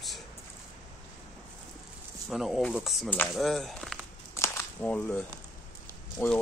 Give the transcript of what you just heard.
Mana oldi qismlari, molni.